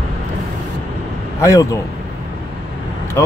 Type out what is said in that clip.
How y'all doing?